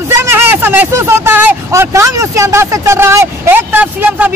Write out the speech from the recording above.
में है ऐसा महसूस होता है और काम ही उसी अंदाज से चल रहा है। एक तरफ सीएम साहब।